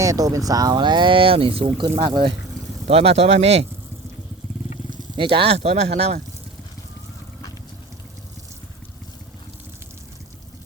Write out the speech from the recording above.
โตเป็นสาวแล้วนี่สูงขึ้นมากเลยถอยมาถอยมาเมย์ เมย์จ๋าถอยมาหันหน้ามา